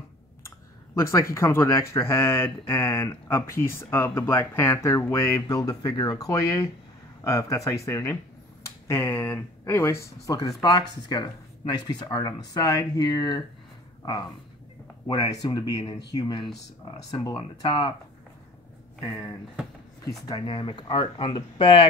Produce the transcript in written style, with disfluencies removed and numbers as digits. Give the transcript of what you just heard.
Looks like he comes with an extra head and a piece of the Black Panther wave Build-A-Figure Okoye, if that's how you say her name. And anyways, let's look at his box. He's got a nice piece of art on the side here. What I assume to be an Inhumans symbol on the top, and a piece of dynamic art on the back.